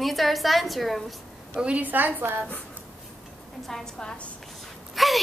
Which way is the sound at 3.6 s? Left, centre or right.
Centre.